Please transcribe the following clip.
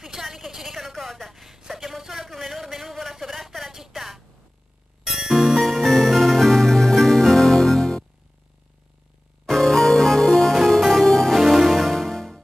Ufficiali che ci dicano cosa. Sappiamo solo che un'enorme nuvola sovrasta la città.